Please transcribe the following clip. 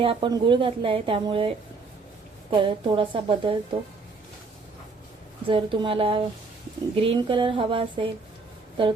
आपण गूळ घातला आहे, त्यामुळे कलर थोडासा बदलतो. जर तुम्हाला ग्रीन कलर हवा असेल तर.